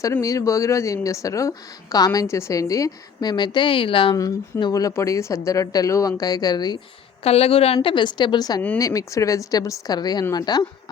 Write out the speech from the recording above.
మీరు భోగి రోజు ఏం చేస్తారో కామెంట్ చేసేయండి. మేమైతే ఇలా నువ్వుల పొడి, సద్ద రొట్టెలు, వంకాయ కర్రీ, కల్లగూర అంటే వెజిటేబుల్స్ అన్నీ mixed vegetables curry అనమాట.